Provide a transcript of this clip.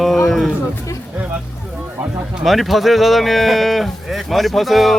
많이 파세요, 사장님. 많이 파세요.